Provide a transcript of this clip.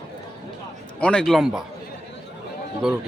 অনেক লম্বা গরুটি।